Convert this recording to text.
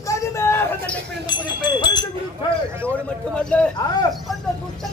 கடுமையாக தன்னை பிரிந்து குடிப்பேன். அதோடு மட்டுமல்ல, அந்த துஷ்ட.